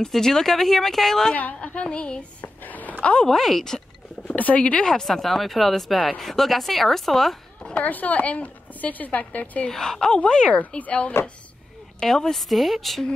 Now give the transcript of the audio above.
Did you look over here, Michaela? Yeah, I found these. Oh, wait. So you do have something. Let me put all this back. Look, I see Ursula. The Ursula and Stitch is back there too. Oh, where? He's Elvis. Elvis Stitch?